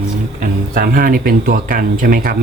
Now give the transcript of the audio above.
อัน35นี่เป็นตัวกันใช่ไหมครับ?